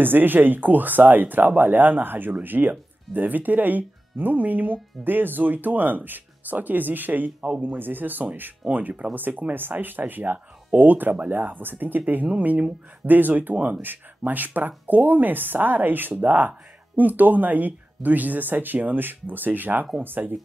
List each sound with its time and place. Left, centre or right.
0.0 s a woman's voice: right
12.4 s speech: right
13.1 s a woman's voice: right